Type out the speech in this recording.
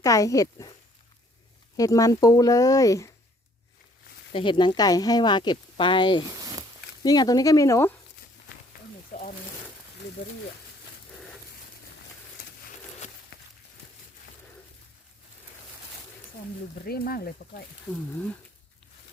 ไก่เห็ด เห็ดมันปูเลย แต่เห็ดหนังไก่ให้วาเก็บไป นี่ไงตรงนี้ก็มีหนู หนูจะออนบลูเบอรี่อะ ซอนบลูเบอรี่มากเลยป้าก้อย อืม